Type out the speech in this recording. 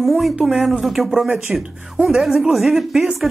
Muito menos do que o prometido. Um deles, inclusive, pisca.